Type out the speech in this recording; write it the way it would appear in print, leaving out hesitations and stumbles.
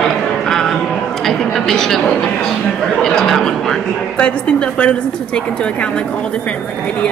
I think that they should have looked into that one more. I just think that Fuera doesn't take into account like all different like ideas.